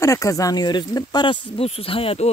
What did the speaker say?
Para kazanıyoruz. Parasız pulsuz hayat.